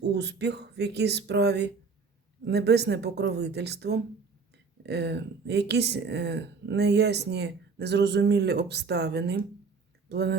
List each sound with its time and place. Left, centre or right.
0.0 s speech: right